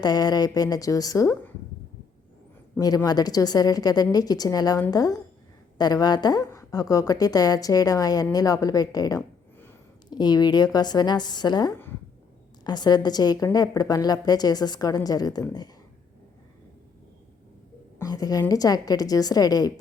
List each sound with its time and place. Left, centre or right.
0.0 s a woman's voice: centre
2.7 s a woman's voice: centre
18.0 s a woman's voice: centre